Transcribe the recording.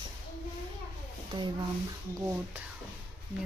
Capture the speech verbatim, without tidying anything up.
Тайван Gold.